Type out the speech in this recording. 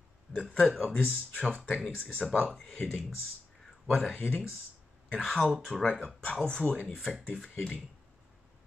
The third of these 12 techniques is about headings. What are headings and how to write a powerful and effective heading?